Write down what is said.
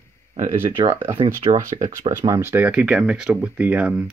Is it? I think it's Jurassic Express. My mistake. I keep getting mixed up with the